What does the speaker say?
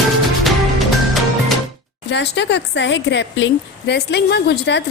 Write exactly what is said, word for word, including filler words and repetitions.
રાષ્ટ્રકક્ષાએ grappling રેસલિંગમાં Gujarat.